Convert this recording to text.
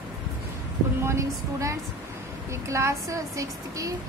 Good morning students, ये class 6 की।